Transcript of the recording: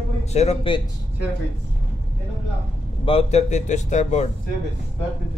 0 pitch. 0 pitch. 10 o'clock. About 30 to starboard. 0 pitch. 30.